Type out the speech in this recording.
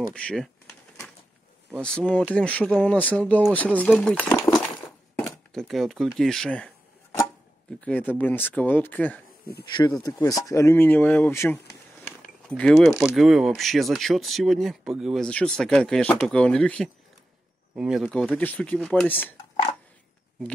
Вообще. Посмотрим, что там у нас удалось раздобыть. Такая вот крутейшая какая-то, блин, сковородка. Что это такое алюминиевое, в общем. ГВ по ГВ вообще зачет сегодня. По ГВ зачет. Стакан, конечно, только у Андрюхи. У меня только вот эти штуки попались.